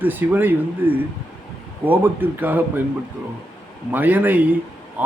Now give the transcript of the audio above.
சிவனை கோபத்திற்காக பயன்படுத்துகிறோம். மயனை.